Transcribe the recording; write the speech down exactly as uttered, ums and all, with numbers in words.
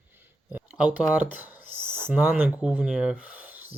AutoArt znany głównie w,